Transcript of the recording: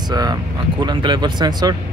A coolant level sensor.